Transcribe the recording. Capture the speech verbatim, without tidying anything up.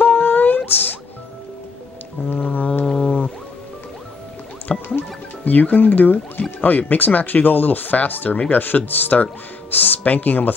Uh, come on. You can do it. You, oh, it makes him actually go a little faster. Maybe I should start spanking him with